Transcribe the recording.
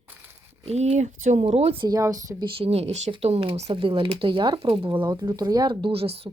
І в цьому році я ось собі ще, ні, ще в тому садила лютояр, пробувала. От лютояр дуже супер.